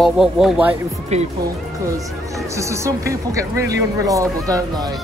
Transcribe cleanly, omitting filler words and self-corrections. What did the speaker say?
While waiting for people, because some people get really unreliable, don't they?